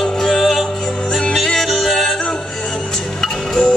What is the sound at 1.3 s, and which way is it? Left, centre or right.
Music, centre.